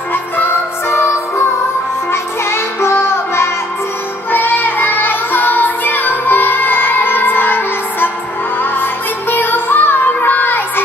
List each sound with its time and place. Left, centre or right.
0.1 s music: left
4.3 s music: left